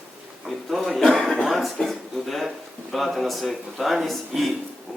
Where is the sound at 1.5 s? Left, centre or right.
Centre.